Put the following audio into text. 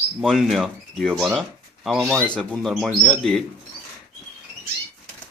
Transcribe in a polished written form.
Malinois diyor bana. Ama maalesef bunlar Malinois değil.